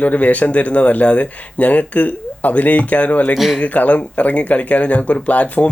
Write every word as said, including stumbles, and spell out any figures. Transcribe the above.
ഒരു വേഷം തരുന്നതല്ലാതെ ഞങ്ങൾക്ക് അഭിനയിക്കാനോ അല്ലെങ്കിൽ കളം ഇറങ്ങി കളിക്കാനോ ഞങ്ങൾക്കൊരു പ്ലാറ്റ്ഫോം.